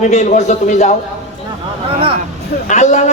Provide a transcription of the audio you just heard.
Fail করছো, তুমি যাও। আল্লাহ।